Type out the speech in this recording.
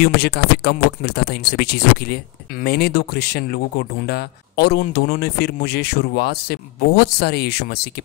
मुझे काफ़ी कम वक्त मिलता था इन सभी चीज़ों के लिए। मैंने दो क्रिश्चियन लोगों को ढूंढा और उन दोनों ने फिर मुझे शुरुआत से बहुत सारे यीशु मसीह के।